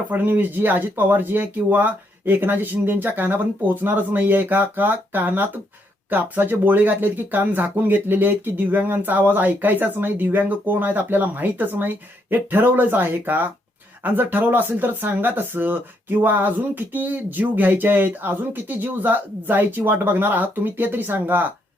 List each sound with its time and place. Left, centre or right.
0.1 s speech: right